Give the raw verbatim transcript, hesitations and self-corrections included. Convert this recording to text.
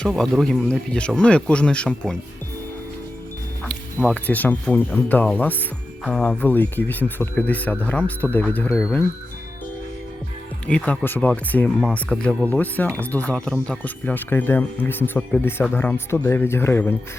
А другим не підійшов. Ну, як кожний шампунь. В акції шампунь Dallas, великий, вісімсот п'ятдесят грам, сто дев'ять гривень. І також в акції маска для волосся з дозатором, також пляшка йде вісімсот п'ятдесят грам, сто дев'ять гривень.